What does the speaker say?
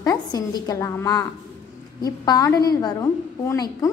சிந்திக்கலாமா? இப்பாடலில் வரும் பூனைக்கும்.